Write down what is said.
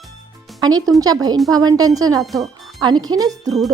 आणि तुमच्या बहीण भावंडांचं नातं आणखीनच दृढ.